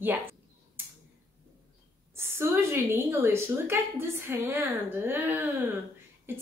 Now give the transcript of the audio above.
Yes. Sujo in English, look at this hand. It's